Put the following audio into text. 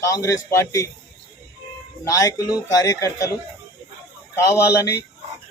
Congress party నాయకులు, కార్యకర్తలు కావాలని.